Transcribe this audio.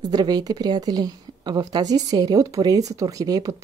Здравейте, приятели! В тази серия от поредицата Орхидеи под